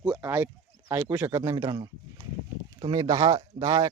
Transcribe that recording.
ऐकू शकत नाही मित्रांनो. तुम्ही 10 10.